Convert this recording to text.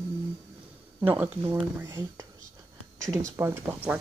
Not ignoring my haters. Treating SpongeBob like